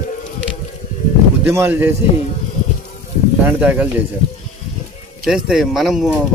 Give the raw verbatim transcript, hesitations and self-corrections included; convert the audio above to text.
ఉద్యమాలు చేసి ప్రాణత్యాగాలు చేశారు. చేస్తే మనము.